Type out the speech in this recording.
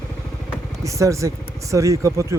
İstersek sarıyı kapatıyoruz.